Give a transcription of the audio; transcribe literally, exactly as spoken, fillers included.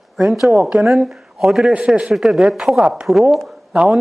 왼쪽 어깨는 어드레스 했을 때 내 턱 앞으로 나온.